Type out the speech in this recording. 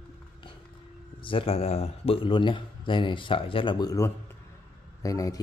Rất là bự luôn nhá. Dây này sợi rất là bự luôn. Dây này thì.